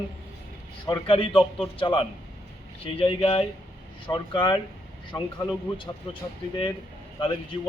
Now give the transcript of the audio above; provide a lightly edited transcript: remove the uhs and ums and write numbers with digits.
সরকারি দপ্তর চালান, সেই জায়গায় সরকার সংখ্যালঘু ছাত্রছাত্রীদের তাদের জীবন।